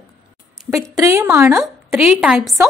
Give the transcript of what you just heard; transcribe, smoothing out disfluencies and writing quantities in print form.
അപ്പം ഇത്രയുമാണ് 3 ടൈപ്സ്.